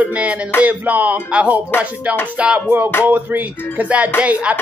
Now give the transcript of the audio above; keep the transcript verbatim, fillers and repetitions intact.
Man and live long. I hope Russia don't start World War Three, cause that day I